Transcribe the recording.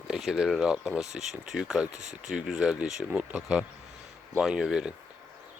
Ekelerin rahatlaması için, tüy kalitesi, tüy güzelliği için mutlaka banyo verin.